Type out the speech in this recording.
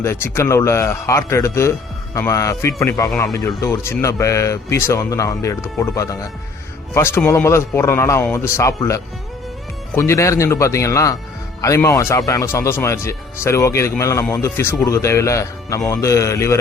இந்த சிக்கனில் உள்ள ஹார்ட்டை எடுத்து நம்ம ஃபீட் பண்ணி பார்க்கலாம் அப்படின்னு சொல்லிட்டு ஒரு சின்ன பீஸை வந்து நான் வந்து எடுத்து போட்டு பார்த்தேங்க. ஃபஸ்ட்டு முத முத போடுறதுனால அவன் வந்து சாப்பிடல. கொஞ்ச நேரம் சென்று பார்த்தீங்கன்னா அதேமாதிரி அவன் சாப்பிட்டான். எனக்கு சந்தோஷமாயிருச்சு. சரி ஓகே, இதுக்கு மேலே நம்ம வந்து ஃபிஷ் கொடுக்க தேவையில்லை, நம்ம வந்து லிவர்.